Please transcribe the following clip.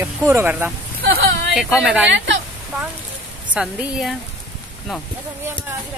Oscuro, ¿verdad? ¿Qué come, Dani? Sandía. No.